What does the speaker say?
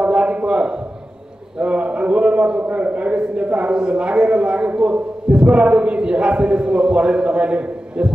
आजादीको आन्दोलनमा काङ्ग्रेस नेताहरूले लागेको त्यसमा त्यो इतिहास अहिलेसम्म पढेर तपाईँले।